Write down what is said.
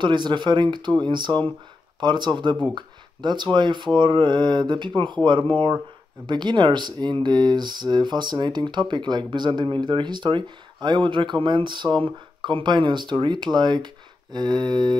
Is referring to in some parts of the book. That's why for the people who are more beginners in this fascinating topic like Byzantine military history, I would recommend some companions to read, like